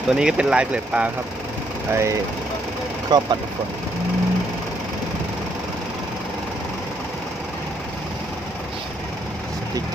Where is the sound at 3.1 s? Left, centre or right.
Right.